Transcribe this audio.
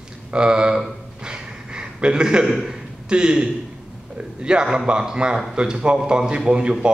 เป็นเรื่องที่ ยากลำบากมากโดยเฉพาะตอนที่ผมอยู่ป.